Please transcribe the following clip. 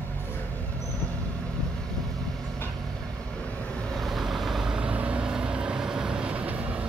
(no speech)